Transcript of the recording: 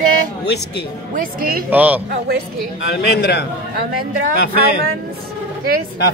Whisky. Whiskey. Oh. Oh, whiskey. Almendra. Almendra. Café. Almonds. Yes.